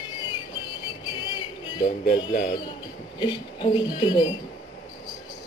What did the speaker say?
DonBelle Vlog. Just a week to go.